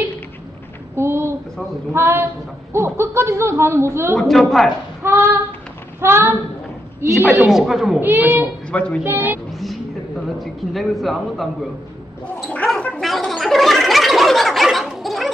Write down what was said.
9, 8, 9. 끝까지 시선을 다하는 모습. 5.8. 4, 3, 2, 28.5. 28.5. 1, 28.2. 땡. 미치겠다. 나 지금 긴장돼서 아무것도 안 보여.